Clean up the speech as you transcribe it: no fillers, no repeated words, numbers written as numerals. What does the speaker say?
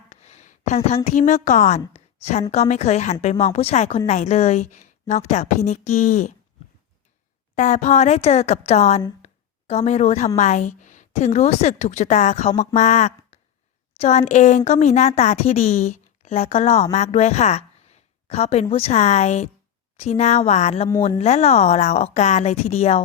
ทั้งๆที่เมื่อก่อน ฉันก็ไม่เคยหันไปมองผู้ชายคนไหนเลย นอกจากพี่นิกกี้ แต่พอได้เจอกับจอห์นก็ไม่รู้ทำไม ถึงรู้สึกถูกชะตาเขามากๆ จอห์นเองก็มีหน้าตาที่ดี และก็หล่อมากด้วยค่ะ เขาเป็นผู้ชายที่หน้าหวานละมุนและหล่อเหลาเอาการเลยทีเดียว